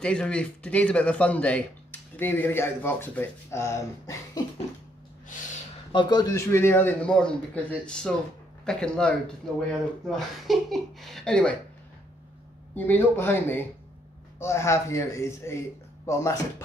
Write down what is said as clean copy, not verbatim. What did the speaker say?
Today's a bit of a fun day. Today we're going to get out of the box a bit. I've got to do this really early in the morning because it's so feckin' loud. There's no way I don't know. Anyway, you may note behind me, what I have here is a massive